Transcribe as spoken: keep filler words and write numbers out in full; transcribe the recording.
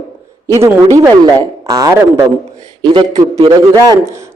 இது முடிவல்ல, ஆரம்பம். இதற்கு பிறகுதான்.